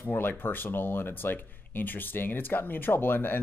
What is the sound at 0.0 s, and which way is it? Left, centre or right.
Speech, left.